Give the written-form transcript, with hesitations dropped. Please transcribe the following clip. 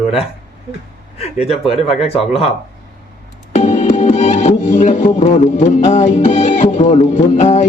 นะ เดี๋ยวจะเปิดให้ฟังแค่สองรอบ คงและคงรอลุงพลอายคงรอลุงพลอาย